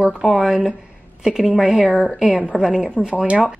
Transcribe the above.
Work on thickening my hair and preventing it from falling out.